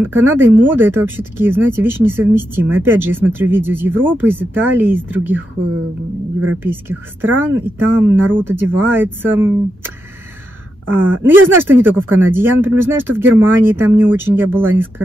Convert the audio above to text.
Канада и мода — это вообще такие, знаете, вещи несовместимые. Опять же, я смотрю видео из Европы, из Италии, из других европейских стран, и там народ одевается. Ну, я знаю, что не только в Канаде. Я, например, знаю, что в Германии там не очень. Я была несколько